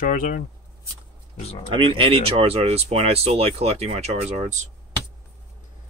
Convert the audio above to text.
Charizard? I mean, any Charizard at this point. I still like collecting my Charizards.